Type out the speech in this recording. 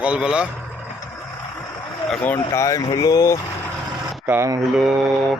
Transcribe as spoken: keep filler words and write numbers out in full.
সকালবেলা। এখন টাইম হলো টাইম হলো।